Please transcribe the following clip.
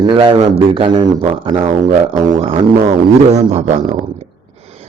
என்னடா இவன் அப்படி இருக்கானே நினைப்பான். ஆனால் அவங்க அவங்க ஆன்மா உயிரை தான் பார்ப்பாங்க அவங்க.